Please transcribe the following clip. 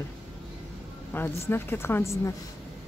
Voilà, 19,99.